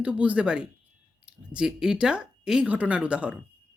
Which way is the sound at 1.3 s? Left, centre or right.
Right.